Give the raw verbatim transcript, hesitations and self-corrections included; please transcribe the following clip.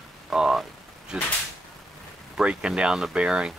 Uh, just breaking down the bearing.